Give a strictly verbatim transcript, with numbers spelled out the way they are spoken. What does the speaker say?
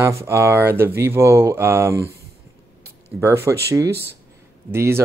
Are the Vivo um, barefoot shoes. These